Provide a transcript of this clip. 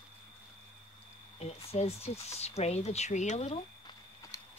And it says to spray the tree a little.